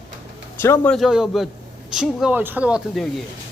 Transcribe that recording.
지난번에 저 뭐 친구가 와 찾아왔던데 여기.